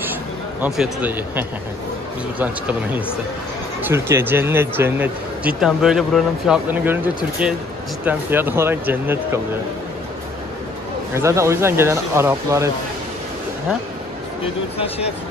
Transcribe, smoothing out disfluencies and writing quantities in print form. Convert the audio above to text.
Ama fiyatı da iyi. Biz buradan çıkalım en iyisi. Türkiye cennet cennet. Cidden böyle buranın fiyatlarını görünce Türkiye cidden fiyat olarak cennet kalıyor. Yani zaten o yüzden gelen Araplar hep. He? Türkiye'de bir tane şey.